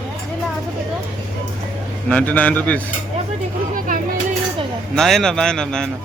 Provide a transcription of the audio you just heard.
99 rupees. नाही येणार, नाही येणार, नाही येणार.